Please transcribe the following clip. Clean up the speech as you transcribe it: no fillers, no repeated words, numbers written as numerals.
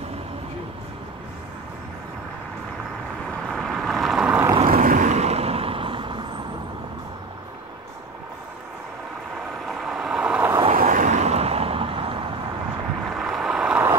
(no speech)